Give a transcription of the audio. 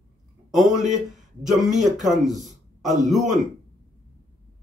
Only Jamaicans alone.